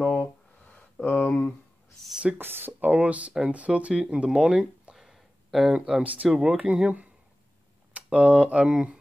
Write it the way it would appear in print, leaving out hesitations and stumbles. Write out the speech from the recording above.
Now 6 hours and 30 in the morning, and I'm still working here. I'm